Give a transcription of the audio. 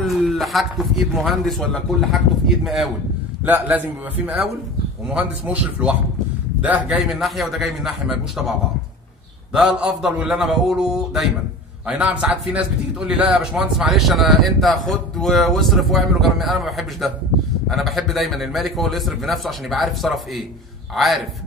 حاجته في ايد مهندس ولا كل حاجته في ايد مقاول. لا، لازم يبقى في مقاول ومهندس مشرف لوحده، ده جاي من ناحية وده جاي من ناحية، ما يبقوش تبع بعض. ده الأفضل واللي أنا بقوله دايما. اي نعم ساعات في ناس بتيجي تقول لي لا يا باشمهندس معلش أنا انت خد واصرف واعمل وكلام، أنا ما بحبش ده. أنا بحب دايما المالك هو اللي يصرف بنفسه عشان يبقى عارف صرف إيه، عارف.